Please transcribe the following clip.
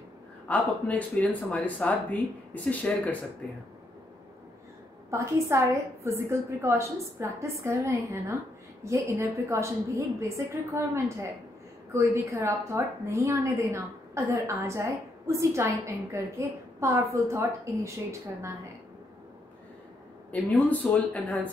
आप अपना एक्सपीरियंस हमारे साथ भी इसे शेयर कर सकते हैं। बाकी सारे physical precautions practice कर रहे हैं ना, ये इनर प्रिकॉशन भी एक बेसिक रिक्वायरमेंट है। कोई भी खराब थॉट नहीं आने देना, अगर आ जाए उसी टाइम एंड करके powerful thought initiate करना है। Immune soul enhancer.